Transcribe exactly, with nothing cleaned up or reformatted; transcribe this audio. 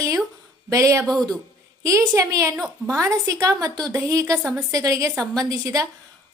ಬೆಳೆಯಬಹುದು. ಈ ಶಮಿಯನ್ನು ಮಾನಸಿಕ ಮತ್ತು ದೈಹಿಕ ಸಮಸ್ಯೆಗಳಿಗೆ ಸಂಬಂಧಿಸಿದ.